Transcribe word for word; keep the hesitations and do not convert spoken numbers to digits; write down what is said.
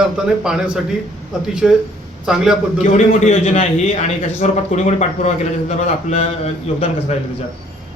अर्थाने पाण्यासाठी अतिशय चांगल्या पद्धतीने. केवढी मोठी योजना आहे ही आणि कशा स्वरूपात कोणी कोणी पाठपुरावा केला, त्या संदर्भात आपलं अ, योगदान कसं राहील त्याच्यात?